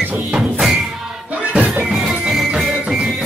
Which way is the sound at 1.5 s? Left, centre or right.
Right.